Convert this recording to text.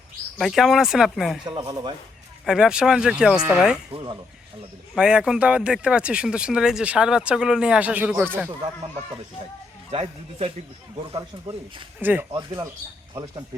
ভাই কেমন আছেন আপনি? ইনশাল্লাহ ভালো ভাই। ভাই ব্যবসা বাণিজ্যের কি অবস্থা ভাই? খুবই ভালো, আল্লাহ দিলে। ভাই এখন তো আবার দেখতে পাচ্ছি সুন্দর সুন্দর এই যে ষাঁড় বাচ্চাগুলো নিয়ে আসা শুরু করছেন। জাতমান বাচ্চা বেশি ভাই, যাই যদি চারটি গরু কালেকশন করি। জি। Original Holstein.